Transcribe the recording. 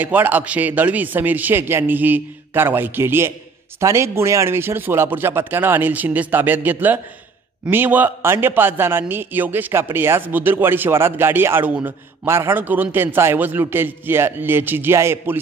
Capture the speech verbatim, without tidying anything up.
गायकवाड, अक्षय दळवी, समीर शेख यांनी ही कारवाई केली आहे. स्थानिक गुन्हे अन्वेषण सोलापूरच्या पथकानं अनिल शिंदेस ताब्यात घेतलं. मी व अन्य पाच जणांनी योगेश कापरे यास बुद्रुकवाडी शिवारात गाडी अडवून मारहाण करून त्यांचा ऐवज लुटल्याची जी आहे पोलीस.